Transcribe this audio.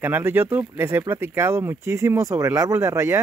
Canal de YouTube les he platicado muchísimo sobre el árbol de arrayán.